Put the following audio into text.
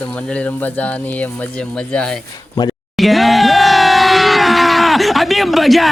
તો મંડળી રમવા જવાની એ મજે મજા હે.